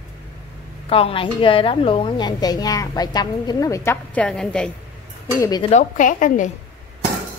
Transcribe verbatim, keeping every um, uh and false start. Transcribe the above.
Con này ghê lắm luôn á nha anh chị nha. Bài trong chính nó bị chóc hết trơn anh chị, giống như bị tôi đốt khét anh chị.